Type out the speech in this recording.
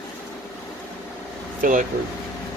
I feel like we're